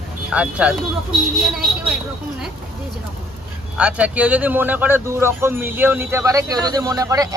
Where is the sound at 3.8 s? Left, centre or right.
Centre.